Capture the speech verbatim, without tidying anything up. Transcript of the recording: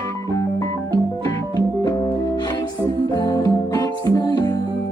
할 수가 없어요.